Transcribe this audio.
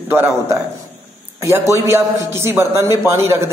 द्वारा होता है। या कोई भी आप किसी बर्तन में पानी रख